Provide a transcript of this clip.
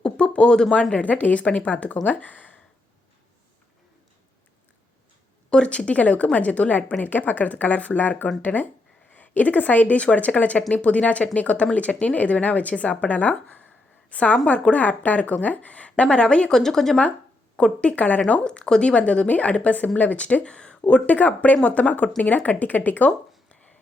உப்பு போதுமான்றதை டேஸ்ட் பண்ணி பார்த்துக்கோங்க. ஒரு சிட்டிகளவுக்கு மஞ்சத்தூள் ஆட் பண்ணியிருக்கேன், பார்க்குறதுக்கு கலர்ஃபுல்லாக இருக்குன்ட்டுன்னு. இதுக்கு சைட் டிஷ் உடச்சக்கடலை சட்னி, புதினா சட்னி, கொத்தமல்லி சட்னின்னு எது வேணால் வச்சு சாப்பிடலாம். சாம்பார் கூட ஆப்டாக இருக்குங்க. நம்ம ரவையை கொஞ்சம் கொஞ்சமாக கொட்டி கலரணும். கொதி வந்ததுமே அடுப்பை சிம்மில் வச்சுட்டு ஒட்டுக்கு அப்படியே மொத்தமாக கொட்டினீங்கன்னா கட்டி கட்டிக்கும்.